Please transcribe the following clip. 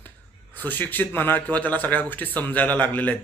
सुशिक्षित म्हणा किंवा त्याला सगळ्या गोष्टी समजायला लागलेल्या आहेत.